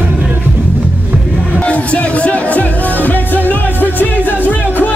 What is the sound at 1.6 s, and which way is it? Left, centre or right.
Music, left.